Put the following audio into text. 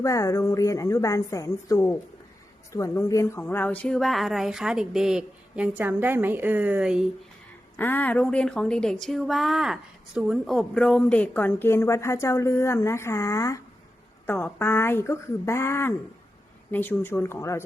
ว่าโรงเรียนอนุบาลแสนสุข ส่วนโรงเรียนของเราชื่อว่าอะไรคะเด็กๆ ยังจำได้ไหมเอ่ย โรงเรียนของเด็กๆชื่อว่า ศูนย์อบรมเด็กก่อนเกณฑ์วัดพระเจ้าเลื่อมนะคะ ต่อไปก็คือบ้าน ในชุมชนของเรา